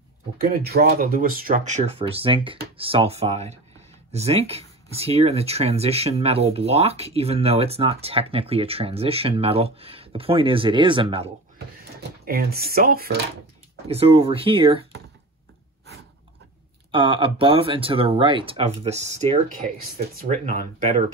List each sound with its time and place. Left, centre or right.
0.4 s speech: right; by 11.2 s centre
12.3 s speech: right
13.8 s speech: right
16.9 s speech: centre